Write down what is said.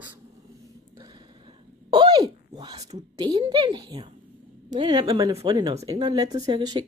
Ui, wo hast du den denn her? Den hat mir meine Freundin aus England letztes Jahr geschickt.